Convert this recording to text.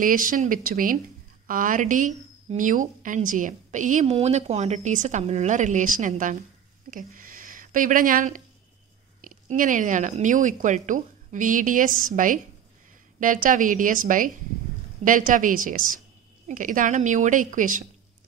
Relation between RD, mu and GM. അപ്പോൾ ഈ മൂന്ന് ക്വാണ്ടിറ്റീസ് തമ്മിലുള്ള റിലേഷൻ എന്താണ്? ഓക്കെ, അപ്പോൾ ഇവിടെ ഞാൻ ഇങ്ങനെ എഴുതുകയാണ്: mu equal to VDS by delta VDS by delta VGS. Okay, ഇതാണ് മ്യൂയുടെ ഇക്വേഷൻ.